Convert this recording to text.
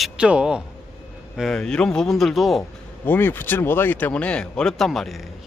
쉽죠. 예, 이런 부분들도 몸이 붙지를 못하기 때문에 어렵단 말이에요.